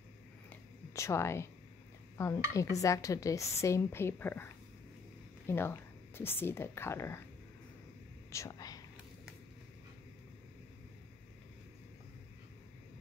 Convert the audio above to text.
Try on exactly the same paper, you know, to see the color. Try.